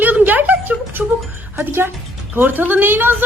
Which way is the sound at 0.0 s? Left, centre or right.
Right.